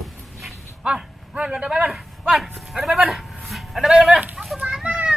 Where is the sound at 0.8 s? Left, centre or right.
Centre.